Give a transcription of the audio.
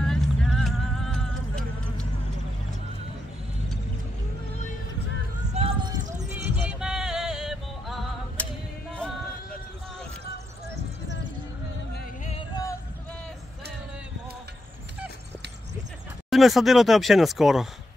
Ми садили, то взагалі не скоро.